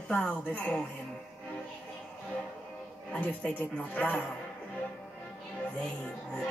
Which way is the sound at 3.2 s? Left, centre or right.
Left.